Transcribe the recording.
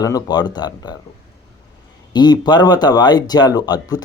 పాడుతాంటారు. ఈ పర్వత వాయిద్యాలు అద్భుతం.